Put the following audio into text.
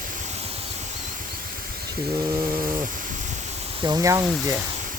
지금 영양제.